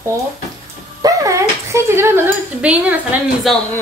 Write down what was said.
خب بعد خیلی بعد بین مثلا میزامون.